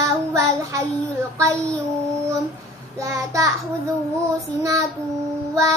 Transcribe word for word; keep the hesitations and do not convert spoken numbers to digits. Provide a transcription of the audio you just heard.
Huwal hayyul qayyum la ta'khudhuhu sinatun.